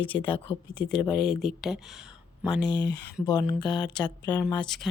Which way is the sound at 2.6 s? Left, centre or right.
Left.